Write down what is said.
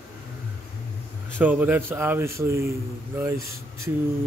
So, but that's obviously nice to.